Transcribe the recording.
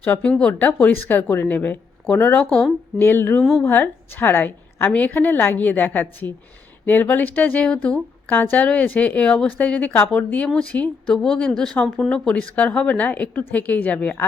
Chopping বোর্ডটা পরিষ্কার করে নেবে, কোনো রকম নেল রিমুভার ছাড়াই। আমি এখানে লাগিয়ে দেখাচ্ছি। নেল পালিশটা যেহেতু কাঁচা রয়েছে, এই অবস্থায় যদি কাপড় দিয়ে মুছি তবুও কিন্তু সম্পূর্ণ পরিষ্কার হবে না, একটু থেকেই যাবে।